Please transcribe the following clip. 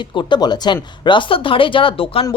করতে বলেছেন। রাস্তার ধারে যারা দোকান।